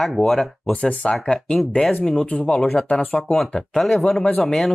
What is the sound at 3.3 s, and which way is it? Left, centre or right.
Speech, centre.